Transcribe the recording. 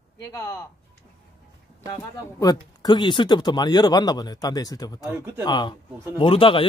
얘가 나가자고. 거기 있을 때부터 많이 열어봤나 보네. 딴 데 있을 때부터. 아니, 그때는 없었는데. 모르다가.